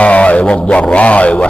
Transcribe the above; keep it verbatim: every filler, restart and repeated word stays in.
वद्दर्राए।